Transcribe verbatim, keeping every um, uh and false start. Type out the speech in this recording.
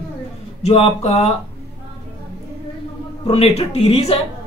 जो आपका pronator teres है।